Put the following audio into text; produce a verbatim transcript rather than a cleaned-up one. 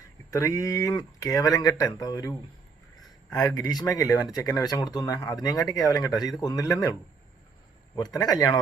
ഇത്രയും കേവലം കെട്ട എന്താ ഒരു ആ ഗ്രീഷ്മയൊക്കെ മറ്റേ ചെക്കനെ വിഷം കൊടുത്തു, അതിനേക്കാട്ടി കേവലം കെട്ട. പക്ഷേ ഇത് കൊന്നില്ലെന്നേ ഉള്ളൂ. ഒരുത്തനെ കല്യാണം.